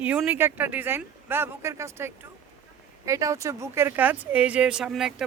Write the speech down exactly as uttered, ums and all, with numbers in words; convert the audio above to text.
Unique একটা design. বা বুকের কাজটা একটু, এটা হচ্ছে বুকের কাজ। এই যে সামনে একটা।